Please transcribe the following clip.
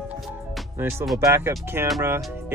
Nice little backup camera,